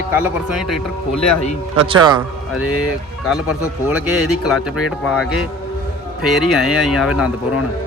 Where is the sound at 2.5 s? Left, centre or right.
Left.